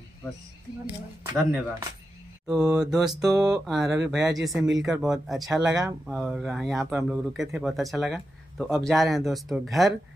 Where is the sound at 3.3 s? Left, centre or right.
Centre.